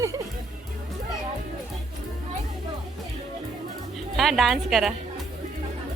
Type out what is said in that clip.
हा, डान्स करा.